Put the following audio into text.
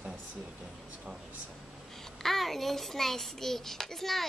Nicely again. It's called reset. Ah, rinse nicely. Just now.